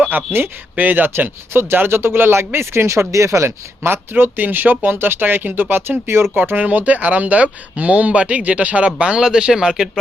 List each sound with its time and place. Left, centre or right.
0.3 s speech: right
0.8 s speech: right
3.8 s speech: right
9.0 s speech: centre